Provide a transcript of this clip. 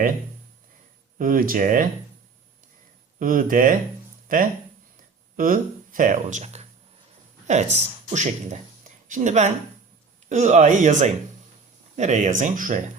IC, ID ve IF olacak. Evet, bu şekilde. Şimdi ben IA'yı yazayım. Nereye yazayım? Şuraya.